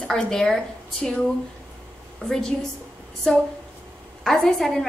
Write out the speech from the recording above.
Are there to reduce. So as I said in